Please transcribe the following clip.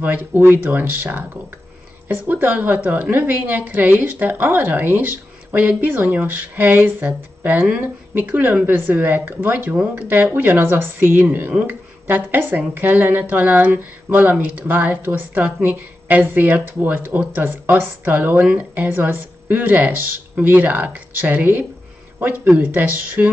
Vagy újdonságok. Ez utalhat a növényekre is, de arra is, hogy egy bizonyos helyzetben mi különbözőek vagyunk, de ugyanaz a színünk, tehát ezen kellene talán valamit változtatni, ezért volt ott az asztalon ez az üres virágcserép, hogy ültessünk.